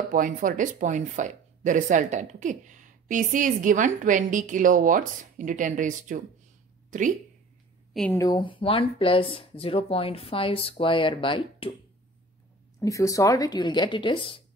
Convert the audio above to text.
0.4, it is 0.5, the resultant. Okay. PC is given 20 kilowatts into 10 raised to 3 into 1 plus 0.5 square by 2. And if you solve it, you will get it is